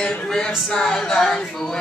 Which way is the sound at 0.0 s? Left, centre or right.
Left.